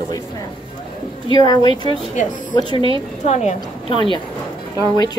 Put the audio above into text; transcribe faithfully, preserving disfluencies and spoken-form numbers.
You're our waitress? Yes. What's your name? Tanya. Tanya. Our waitress.